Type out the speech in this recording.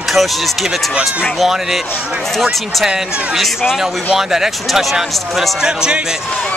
Coach to just give it to us. We wanted it. 14-10. We just, you know, we wanted that extra touchdown just to put us ahead a little bit.